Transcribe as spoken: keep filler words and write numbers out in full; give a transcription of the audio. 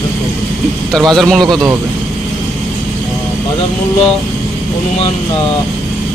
তার বাজার মূল্য কত হবে? আহ, বাজার মূল্য অনুমান আহ,